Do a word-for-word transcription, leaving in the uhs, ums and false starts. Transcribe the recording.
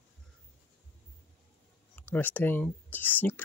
Elas têm de cinco.